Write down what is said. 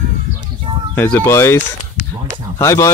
There's the boys. Hi boys.